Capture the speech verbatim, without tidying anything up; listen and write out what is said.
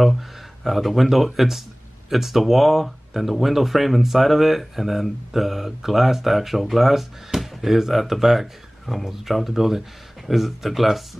Uh, the window, it's it's the wall, then the window frame inside of it, and then the glass, the actual glass is at the back. I almost dropped the building. This is the glass.